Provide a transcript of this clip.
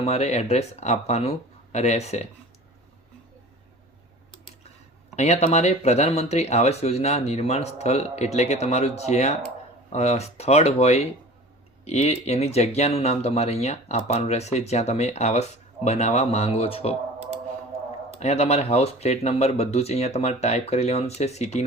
તમારે એડ્રેસ આપવાનું રહેશે. અહીંયા તમારે પ્રધાનમંત્રી આવાસ યોજના નિર્માણ સ્થળ, એટલે કે તમારું જ્યાં સ્થળ હોય એની જગ્યાનું નામ તમારે અહીંયા આપવાનું રહેશે, જ્યાં તમે આવાસ બનાવવા માંગો છો. અહીંયા તમારે house, flat number બધું જ અહીંયા તમારે ટાઈપ કરી લેવાનું છે. સિટી.